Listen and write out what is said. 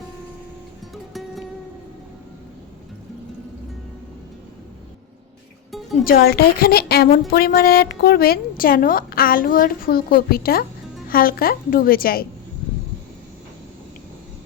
জলটা এখানে এমন পরিমাণে অ্যাড করবেন যেন আলু আর ফুলকপিটা হালকা ডুবে যায়।